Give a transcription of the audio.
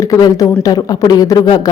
వెళ్తూ ఉంటారు. అప్పుడు ఎదురుగా